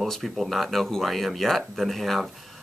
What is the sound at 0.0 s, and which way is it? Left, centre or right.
Speech, centre.